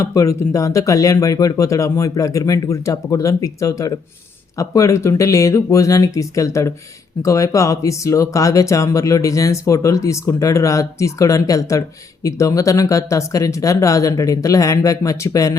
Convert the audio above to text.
అప్పు అడుగుతుంది. దాంతో కళ్యాణ్ భయపడిపోతాడు. అమ్మో ఇప్పుడు అగ్రిమెంట్ గురించి చెప్పకూడదు అని ఫిక్స్ అవుతాడు. అప్పు అడుగుతుంటే లేదు, భోజనానికి తీసుకెళ్తాడు. ఇంకోవైపు ఆఫీస్లో కావ్య ఛాంబర్లో డిజైన్స్ ఫోటోలు తీసుకుంటాడు. రాజు తీసుకోవడానికి వెళ్తాడు. ఇది దొంగతనం కాదు తస్కరించడానికి రాజు అంటాడు. ఇంతలో హ్యాండ్ బ్యాగ్ మర్చిపోయాను.